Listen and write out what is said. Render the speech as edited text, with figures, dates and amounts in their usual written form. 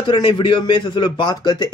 थोड़ा नई वीडियो में सबसे लोग बात करते हैं।